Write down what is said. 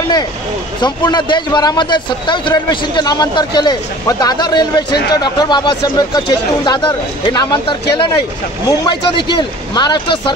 संपूर्ण देशभरामध्ये 27 रेल्वे स्टेशनचे नामांतर केले, पण दादर रेल्वे स्टेशनचं डॉक्टर बाबासाहेब आंबेडकर सेतू दादर हे नामांतर केलं नाही. मुंबईचं देखील महाराष्ट्र.